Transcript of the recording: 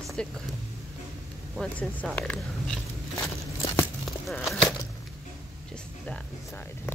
Stick what's inside. Just that inside.